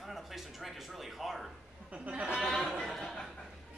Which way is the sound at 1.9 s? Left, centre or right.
Right.